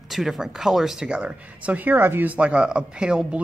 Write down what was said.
two different colors together. So here I've used like a pale blue.